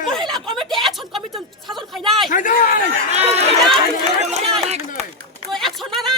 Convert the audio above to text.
Mohila committee action committee sason khainai. To action nanai.